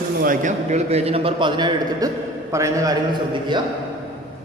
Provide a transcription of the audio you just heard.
ഒന്ന് വായിക്കാം. കുട്ടികൾ പേജ് നമ്പർ 17 എടുത്തിട്ട് പറയുന്ന കാര്യങ്ങൾ ശ്രദ്ധിക്കുക.